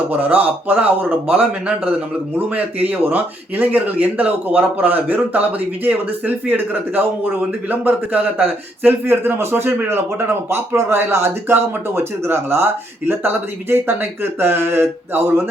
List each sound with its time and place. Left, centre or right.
0.1 s a man's voice: right